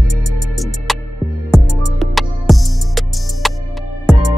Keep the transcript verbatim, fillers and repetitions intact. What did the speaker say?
(no speech)